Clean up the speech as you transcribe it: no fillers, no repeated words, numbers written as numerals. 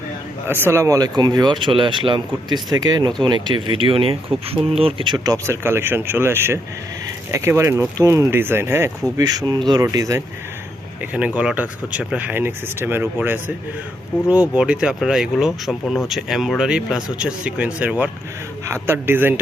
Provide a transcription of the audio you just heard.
আসসালামু আলাইকুম ভিউয়ার, চলে আসলাম কুর্তিস থেকে নতুন একটি ভিডিও নিয়ে। খুব সুন্দর কিছু টপসের কালেকশন চলে আসে, একেবারে নতুন ডিজাইন। হ্যাঁ, খুবই সুন্দর ডিজাইন। এখানে গলাটা হচ্ছে আপনার হাইনেক সিস্টেমের উপরে আছে। পুরো বডিতে আপনারা এগুলো সম্পূর্ণ হচ্ছে এমব্রয়ডারি প্লাস হচ্ছে সিকোয়েন্সের ওয়ার্ক। হাতার ডিজাইনটা।